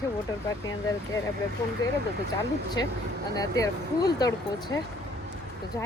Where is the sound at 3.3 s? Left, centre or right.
Centre.